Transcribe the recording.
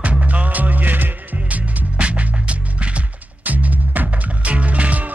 Oh yeah.